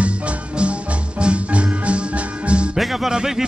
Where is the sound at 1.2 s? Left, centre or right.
Right.